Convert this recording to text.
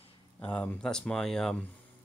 That's my